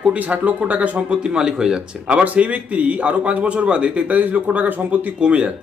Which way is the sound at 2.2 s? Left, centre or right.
Right.